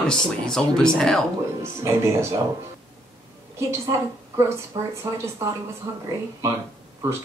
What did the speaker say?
Honestly, he's old as hell. Boys. Maybe as elf. He just had a growth spurt, so I just thought he was hungry. My first.